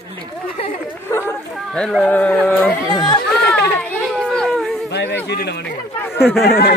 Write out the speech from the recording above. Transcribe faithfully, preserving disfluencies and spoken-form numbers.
Hello. Bye bye.